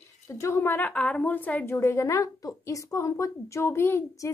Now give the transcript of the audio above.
तो जो हमारा arm hole side जुड़ेगा ना, तो इसको हमको जो भी जिस